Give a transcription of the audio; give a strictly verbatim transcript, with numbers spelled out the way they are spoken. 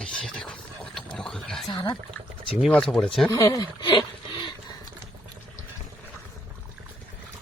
এই যে দেখুন কত বড় কাঁকড়া, চিংড়ি মাছও পড়েছে। হ্যাঁ?